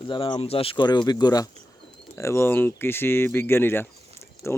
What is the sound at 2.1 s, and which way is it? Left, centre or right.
Speech, left.